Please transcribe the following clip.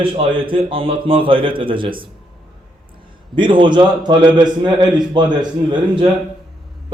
Ayeti anlatmaya gayret edeceğiz. Bir hoca talebesine elif ba dersini verince.